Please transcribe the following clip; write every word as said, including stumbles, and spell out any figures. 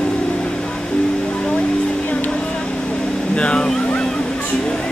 No.